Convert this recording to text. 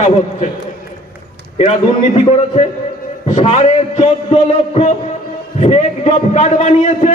হচ্ছে। এরা দুর্নীতি করেছে, 14.5 লক্ষ fake job card বানিয়েছে।